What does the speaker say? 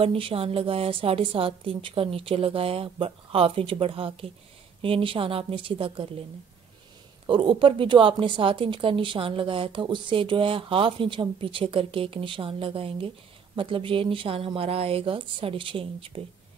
निशान लगाया, 7.5 इंच का नीचे लगाया, हाफ इंच बढ़ा के ये निशान आपने सीधा कर लेना है। और ऊपर भी जो आपने 7 इंच का निशान लगाया था उससे जो है हाफ इंच हम पीछे करके एक निशान लगाएंगे, मतलब ये निशान हमारा आएगा 6.5 इंच पे।